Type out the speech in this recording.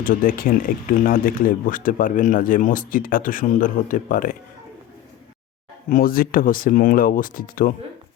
দেখেন, একটু না দেখলে বুঝতে পারবেন না যে মসজিদ এত সুন্দর হতে পারে। মসজিদটা হচ্ছে মোংলায় অবস্থিত।